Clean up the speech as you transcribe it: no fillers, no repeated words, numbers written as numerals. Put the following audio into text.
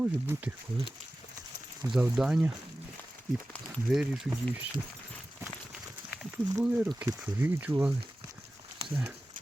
Може бути, коли завдання і виріжуть і все. Тут були роки, проріджували. Все.